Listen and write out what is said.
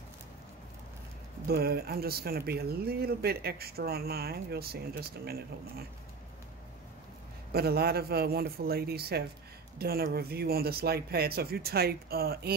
But I'm just going to be a little bit extra on mine. You'll see in just a minute. Hold on. But a lot of wonderful ladies have done a review on this light pad. So if you type